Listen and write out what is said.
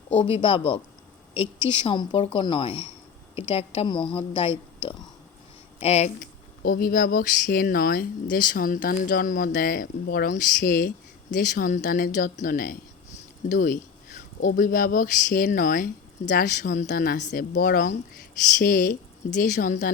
অভিভাবক একটি সম্পর্ক নয়, এটা একটা মহৎ দায়িত্ব। ১. অভিভাবক সে নয় যে সন্তান জন্ম দেয়, বরং সে যে সন্তানের যত্ন নেয়। ২. অভিভাবক সে নয় যার সন্তান আছে, বরং সে যে সন্তান।